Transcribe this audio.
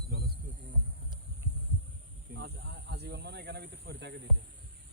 আজীবন মানে এখানে ভিতরে পড়ে থাকে দিতে।